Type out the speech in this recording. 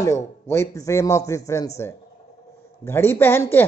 लो, वही frame of reference है। घड़ी पहन के।